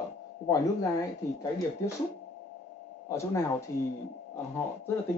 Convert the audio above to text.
Cái vòi nước ra ấy, thì cái điểm tiếp xúc ở chỗ nào thì họ rất là tinh.